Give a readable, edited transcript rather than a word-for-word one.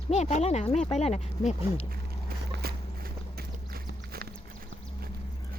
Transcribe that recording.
แม่ไปแล้วนะแม่ไปแล้วนะแม่ไปนี่